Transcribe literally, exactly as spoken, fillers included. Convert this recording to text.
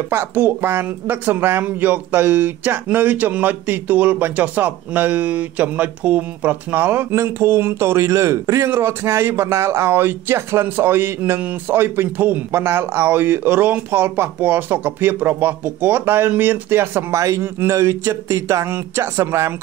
បពួកបានដឹកសម្រាមយកទៅចាក់នៅចំណុចទីទួលបញ្ចុះសពនៅចំណុចភូមិប្រថ្នល់និងភូមិតូរីលើរៀងរាល់ថ្ងៃបណ្ដាលឲ្យជះក្លិនស្អុយនិងស្អុយពេញភូមិបណ្ដាលឲ្យរងផលប៉ះពាល់សុខភាពរបស់ពួកគាត់ដែលមានផ្ទះសម្បែងនៅជិតទីតាំងចាក់សម្រាម។